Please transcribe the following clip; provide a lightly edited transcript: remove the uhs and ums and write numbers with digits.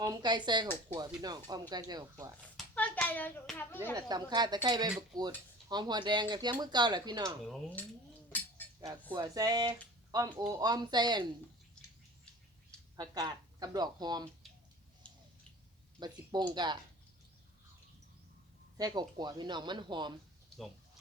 อมไก่ใส่ข้าวคั่วพี่น้องออมไก่ใส่ข้าวคั่ว เข้าใจเราจะทำ นี่แหละตำข่าตะไคร้ใบมะกรูดหอมหัวแดงกระเทียมมือเก่าแหละพี่น้อง ก็ขั่วใส่อ้อมโออ้อมใส่อั่นผักกาดกับดอกหอมบัดสิปรุงกะใส่ข้าวคั่วพี่น้องมันหอม ลง